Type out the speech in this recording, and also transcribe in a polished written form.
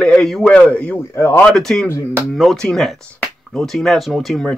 Hey, you all the teams, no team hats. No team hats, no team merch.